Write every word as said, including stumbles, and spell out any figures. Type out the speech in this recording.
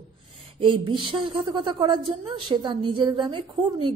এই বিশ্বাসঘাতকতা করার জন্য সে তার নিজের গ্রামে খুব।